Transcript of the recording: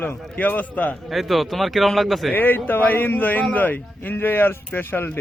কি অবস্থা? এই তো, তোমার কিরকম লাগতেছে? এই তো ভাই, enjoy enjoy enjoy আর স্পেশাল।